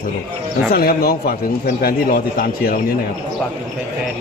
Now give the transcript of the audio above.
สั้นๆเลยครับน้องฝากถึงแฟนๆที่รอติดตามเชียร์เราเนี้ยนะครับ ฝากถึงแฟนๆ